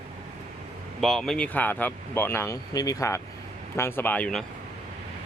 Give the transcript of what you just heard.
เบาะไม่มีขาดครับ เบาะหนังไม่มีขาด นั่งสบายอยู่นะ